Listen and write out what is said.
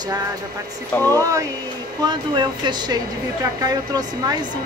Já participou. Falou. E quando eu fechei de vir para cá, eu trouxe mais um.